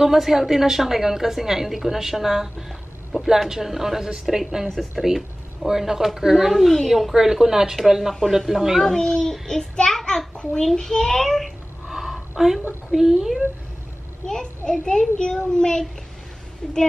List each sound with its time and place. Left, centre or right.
0.0 s a woman's voice: centre
4.6 s speech: centre
5.7 s a woman's voice: centre
6.3 s a woman's voice: centre
8.8 s a child's voice: centre
9.8 s a sound: centre
10.3 s a sound: left
10.8 s a child's voice: centre
11.9 s a sound: centre
12.9 s a woman's voice: centre
14.2 s a child's voice: centre